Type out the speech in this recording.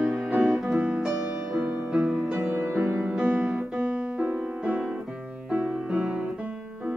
(no speech)